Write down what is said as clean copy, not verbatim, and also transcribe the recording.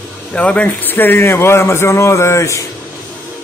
Ela bem que se quer ir embora, mas eu não a deixo.